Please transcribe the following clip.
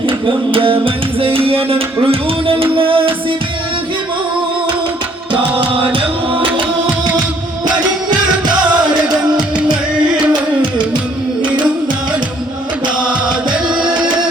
يا من زين عيون الناس بالهموم. കാലം കനിഞ്ഞൊരു താരകങ്ങൾ വന്നിരുന്നാലും കാതൽ.